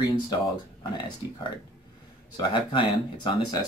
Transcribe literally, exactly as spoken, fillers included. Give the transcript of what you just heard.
Pre-installed on an S D card. So I have Cayenne, it's on this S